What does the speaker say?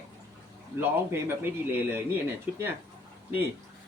ร้องเพลงแบบไม่ delay เลยเนี่ยชุดเนี้ย นี่